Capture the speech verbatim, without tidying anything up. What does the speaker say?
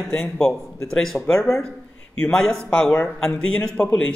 Items both the trace of Berbers, Umayyad power and indigenous population.